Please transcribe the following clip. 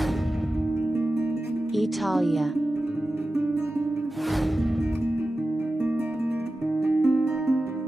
Italia.